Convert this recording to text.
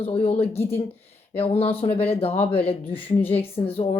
O yola gidin ve ondan sonra böyle daha böyle düşüneceksiniz.